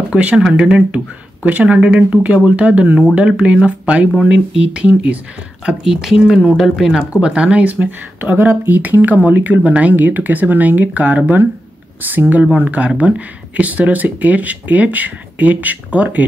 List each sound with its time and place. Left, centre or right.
0.1 s speech: right
5.7 s speech: centre
8.2 s speech: right